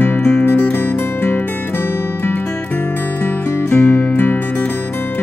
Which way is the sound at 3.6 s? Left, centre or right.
Left.